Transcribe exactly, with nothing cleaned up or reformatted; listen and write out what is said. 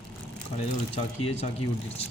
காலையில் ஒரு சாக்கியே சாக்கி விட்டுருச்சு.